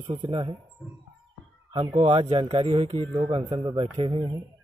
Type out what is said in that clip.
सूचना है। हमको आज जानकारी हुई कि लोग अनशन पर बैठे हुए हैं।